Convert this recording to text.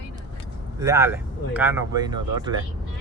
લે આ લે, કાનો બન્યો તો એટલે.